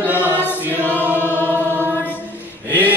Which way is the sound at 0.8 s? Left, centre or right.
Left.